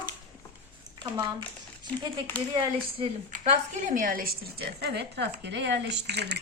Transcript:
Tamam. Şimdi petekleri yerleştirelim. Rastgele mi yerleştireceğiz? Evet, rastgele yerleştirelim.